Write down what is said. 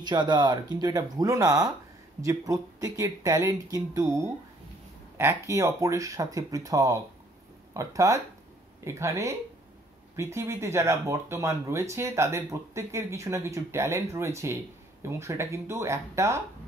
Other. কিন্তু এটা ভুলো না যে প্রত্যেকের ট্যালেন্ট কিন্তু একে অপরের সাথে পৃথক। অর্থাৎ এখানে পৃথিবীতে যারা বর্তমান রয়েছে, তাদের প্রত্যেকের কিছু না কিছু ট্যালেন্ট রয়েছে এবং সেটা কিন্তু একটা।